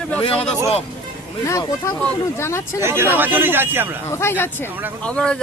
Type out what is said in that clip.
উনি আমাদের সব। না, কোথাও কোনো জানাচ্ছেন? কোথায় যাচ্ছি আমরা? কোথায় যাচ্ছেন? আমরা।